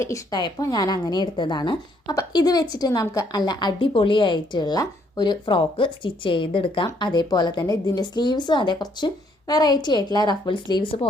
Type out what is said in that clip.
ഇഷ്ടമായപ്പോൾ ഞാൻ അങ്ങനെ എടുത്തതാണ്. അപ്പോൾ ഇത് വെച്ചിട്ട് നമുക്ക് നല്ല അടിപൊളിയായിട്ടുള്ള ഒരു ഫ്രോക്ക് സ്റ്റിച്ച് ചെയ്തെടുക്കാം. അതേപോലെ തന്നെ ഇതിന്റെ സ്ലീവ്സും അതേ കുറച്ച് വെറൈറ്റി ആയിട്ടുള്ള റഫിൾ സ്ലീവ്സ്.